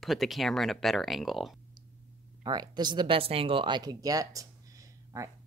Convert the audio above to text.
put the camera in a better angle. All right, this is the best angle I could get. All right.